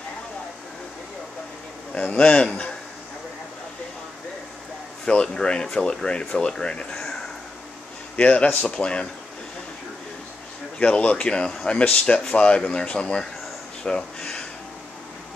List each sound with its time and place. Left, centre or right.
2.0 s speech: left
5.0 s speech: centre
8.2 s speech: left
10.8 s speech: left